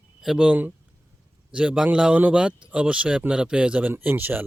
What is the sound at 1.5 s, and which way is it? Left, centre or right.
Speech, centre.